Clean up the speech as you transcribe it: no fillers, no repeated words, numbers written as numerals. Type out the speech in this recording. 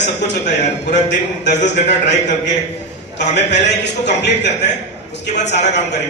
सब कुछ होता है यार, पूरा दिन 10-10 घंटा ड्राइव करके, तो हमें पहले इसको कंप्लीट करते हैं, उसके बाद सारा काम करेंगे।